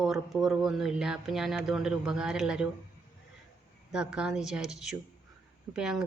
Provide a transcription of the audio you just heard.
ഉറപ്പ് കുറവൊന്നുമില്ല. അപ്പം ഞാൻ അതുകൊണ്ടൊരു ഉപകാരമുള്ളൊരു ഇതാക്കാമെന്ന് വിചാരിച്ചു. അപ്പോൾ ഞങ്ങൾക്ക്.